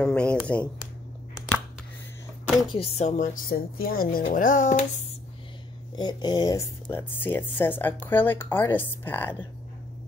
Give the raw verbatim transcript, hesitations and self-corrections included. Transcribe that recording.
Amazing. Thank you so much, Cynthia. And then what else? It is, let's see, it says acrylic artist pad.